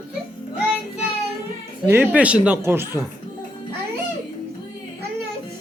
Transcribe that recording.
Neyin peşinden koşsun? Anne. Anne.